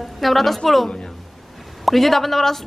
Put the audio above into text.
610. Bridget dapat 610.